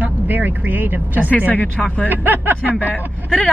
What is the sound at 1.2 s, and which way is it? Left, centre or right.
Speech, left.